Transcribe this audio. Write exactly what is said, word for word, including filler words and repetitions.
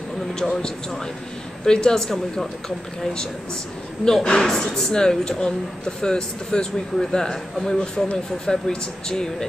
On the majority of time. But it does come with complications. Not least, it snowed on the first the first week we were there, and we were filming from February to June.